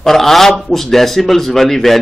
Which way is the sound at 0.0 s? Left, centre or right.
Centre.